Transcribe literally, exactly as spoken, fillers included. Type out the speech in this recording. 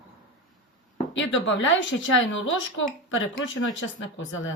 І додаю ще чайну ложку перекрученого чеснику зеленого.